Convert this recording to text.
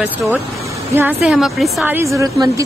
Store. यहाँ से हम अपनी सारी ज़रूरतमंद की।